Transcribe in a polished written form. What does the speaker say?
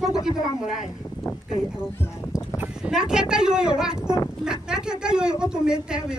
Koguo ithe wa Mũraya, Ngai arokũrathima. Nake Ngai ũyũ ũtũmĩte.